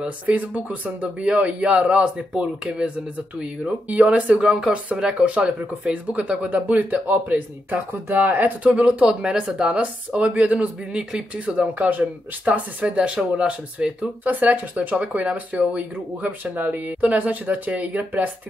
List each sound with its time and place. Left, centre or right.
0.0 s speech: right
8.6 s speech: centre